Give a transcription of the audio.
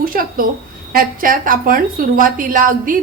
शकतो. ह्याच्यात आपण सुरुवातीला अगदी.